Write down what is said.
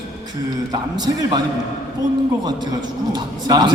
그 남색을 많이 못 본 것 같아가지고.